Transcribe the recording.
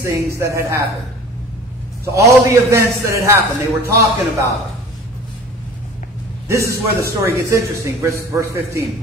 Things that had happened. So all the events that had happened, they were talking about it. This is where the story gets interesting. Verse 15.